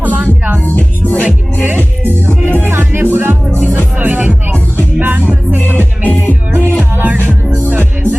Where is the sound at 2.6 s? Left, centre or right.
Right.